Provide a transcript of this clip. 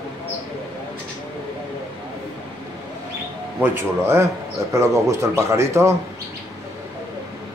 Muy chulo, ¿eh? Espero que os guste el pajarito.